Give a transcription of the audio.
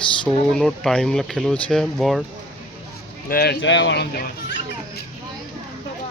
શોનો time લખેલો છે board.